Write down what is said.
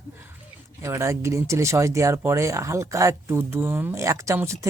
এবার green chilli sauce দেওয়ার পরে হালকা একটু 1 চামচের থেকে।